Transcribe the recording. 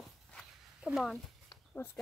Come on, let's go.